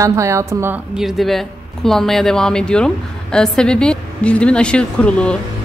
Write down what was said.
Hayatıma girdi ve kullanmaya devam ediyorum. Sebebi cildimin aşırı kuruluğu.